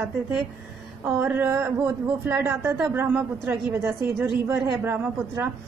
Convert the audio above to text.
जाते थे और वो फ्लड आता था ब्रह्मपुत्रा की वजह से, ये जो रिवर है ब्रह्मपुत्रा।